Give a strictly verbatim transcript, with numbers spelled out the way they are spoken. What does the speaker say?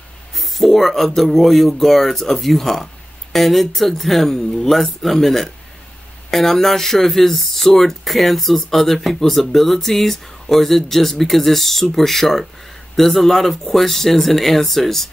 Four of the royal guards of Yhwach. And it took him less than a minute. And I'm not sure if his sword cancels other people's abilities or is it just because it's super sharp. There's a lot of questions and answers.